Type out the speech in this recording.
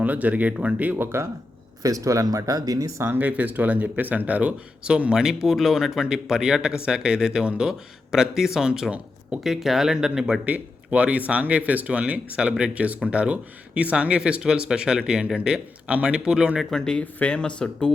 జరిగేటువంటి ఒక ఫెస్టివల్ అనమాట. దీన్ని సాంగై ఫెస్టివల్ అని చెప్పేసి అంటారు. సో మణిపూర్లో ఉన్నటువంటి పర్యాటక శాఖ ఏదైతే ఉందో ప్రతి సంవత్సరం ఒకే క్యాలెండర్ని బట్టి వారు ఈ సాంగై ఫెస్టివల్ని సెలబ్రేట్ చేసుకుంటారు. ఈ సాంగై ఫెస్టివల్ స్పెషాలిటీ ఏంటంటే ఆ మణిపూర్లో ఉన్నటువంటి ఫేమస్ 2